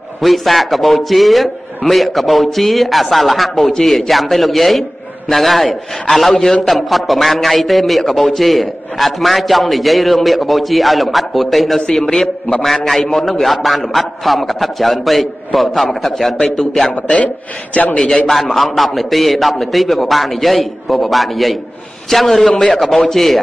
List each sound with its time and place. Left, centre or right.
0.2 s a man's voice: centre
11.9 s a man's voice: centre
16.9 s a man's voice: left
17.9 s a man's voice: centre
18.3 s a man's voice: centre